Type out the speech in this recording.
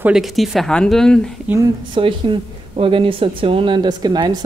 Kollektive Handeln in solchen Organisationen, das gemeinsame